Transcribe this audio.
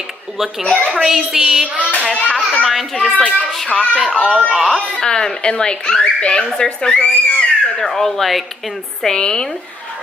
Looking crazy. I have half the mind to just like chop it all off. And like my bangs are still growing out, so they're all like insane.